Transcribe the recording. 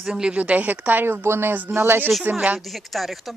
Землі в людей гектарів, бо не належить Є, що земля. мають гектари, хто.